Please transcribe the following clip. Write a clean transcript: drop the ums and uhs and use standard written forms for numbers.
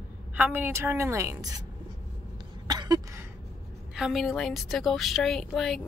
How many turning lanes? How many lanes to go straight? Like,